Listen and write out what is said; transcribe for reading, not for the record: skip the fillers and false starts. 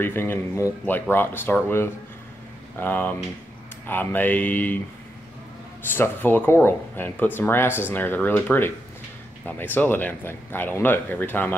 Reefing and like rock to start with. I may stuff it full of coral and put some wrasses in there that are really pretty. I may sell the damn thing. I don't know. Every time